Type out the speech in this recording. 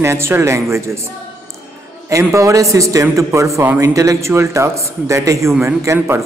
Natural languages. Empower a system to perform intellectual tasks that a human can perform.